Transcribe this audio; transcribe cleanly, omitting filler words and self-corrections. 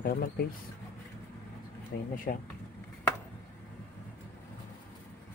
Thermal paste. Okay na siya.